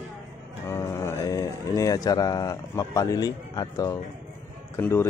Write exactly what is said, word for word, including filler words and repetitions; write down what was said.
Uh, ini acara Mappalili atau kenduri.